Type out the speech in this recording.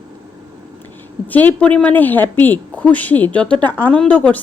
যেই পরিমাণে হ্যাপি, খুশি, যতটা আনন্দ করছে।